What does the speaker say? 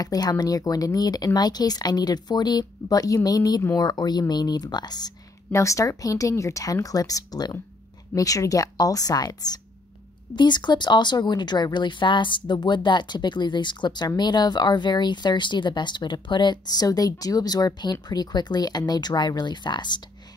Exactly how many you're going to need. In my case, I needed 40, but you may need more or you may need less. Now start painting your 10 clips blue. Make sure to get all sides. These clips also are going to dry really fast. The wood that typically these clips are made of are very thirsty, the best way to put it, so they do absorb paint pretty quickly and they dry really fast.